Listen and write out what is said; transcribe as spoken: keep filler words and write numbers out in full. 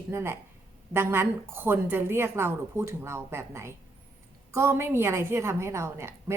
นั่นแหละ ดังนั้นคนจะเรียกเราหรือพูดถึงเราแบบไหน ก็ไม่มีอะไรที่จะทำให้เราเนี่ยไม่